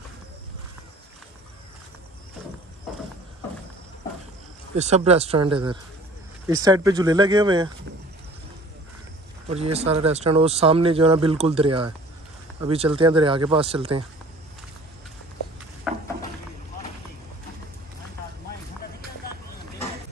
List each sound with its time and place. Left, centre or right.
4.7 s speech: centre
9.5 s speech: centre
15.9 s a sound: centre